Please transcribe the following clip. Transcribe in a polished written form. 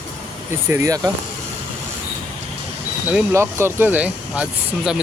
हे सेरिया का नवीन ब्लॉग करतोच आहे आज तुमचा.